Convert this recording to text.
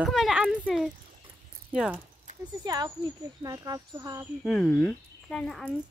Guck mal, eine Amsel. Ja. Das ist ja auch niedlich, mal drauf zu haben. Mhm. Kleine Amsel.